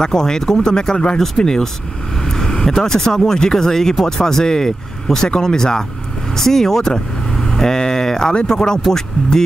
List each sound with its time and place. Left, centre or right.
0.0 s speech: centre
6.3 s vehicle: centre
8.3 s speech: left